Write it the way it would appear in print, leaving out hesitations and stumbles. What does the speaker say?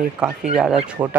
ये काफी ज्यादा छोटा।